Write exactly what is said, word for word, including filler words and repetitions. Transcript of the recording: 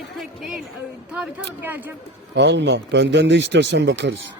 Tek değil. Tabi tabii geleceğim. Alma. Benden ne istersen bakarız.